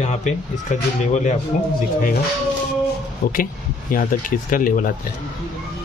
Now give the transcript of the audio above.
यहाँ पे इसका जो लेवल है आपको दिखाएगा। ओके, यहाँ तक इसका लेवल आता है।